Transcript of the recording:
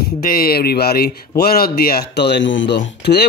Day, everybody. Buenos días, todo el mundo. Today.